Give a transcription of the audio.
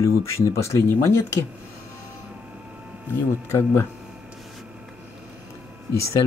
Выпущены последние монетки. И вот как бы и стали.